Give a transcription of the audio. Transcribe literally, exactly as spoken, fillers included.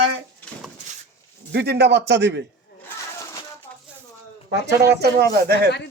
দুই তিনটা বাচ্চা দিবে, পাঁচ ছটা বাচ্চা নেওয়া যায়। দেখেন।